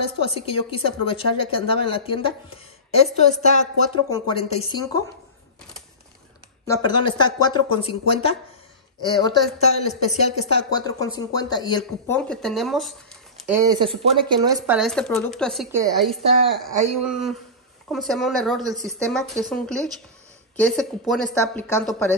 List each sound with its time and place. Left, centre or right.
0.0 s a woman's voice: centre
6.6 s a woman's voice: centre
13.7 s speech: centre
14.8 s speech: centre